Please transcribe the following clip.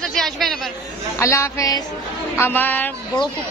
আসবেন আবার। আল্লাহ হাফেজ। আমার বড়।